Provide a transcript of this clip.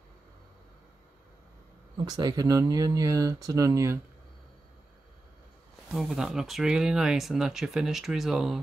Looks like an onion, yeah, it's an onion. Oh, but that looks really nice, and that's your finished result.